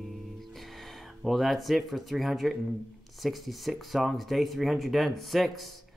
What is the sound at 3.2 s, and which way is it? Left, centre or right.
Speech, centre.